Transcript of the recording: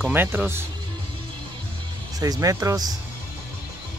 Metros, 6 metros.